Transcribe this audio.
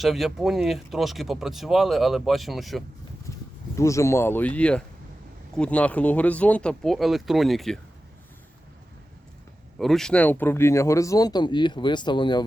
Ще в Японії трошки попрацювали, але бачимо, що дуже мало. Є кут нахилу горизонта по електроніки. Ручне управління горизонтом і виставлення.